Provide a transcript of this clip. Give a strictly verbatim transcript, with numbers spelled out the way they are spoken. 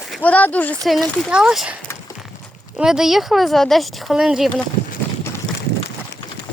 Вода дуже сильно піднялась. Ми доїхали за десять хвилин рівно.